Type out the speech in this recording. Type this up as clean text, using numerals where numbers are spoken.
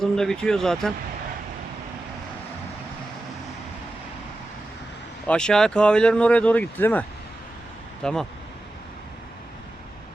Da bitiyor zaten. Aşağıya kahvelerin oraya doğru gitti değil mi? Tamam.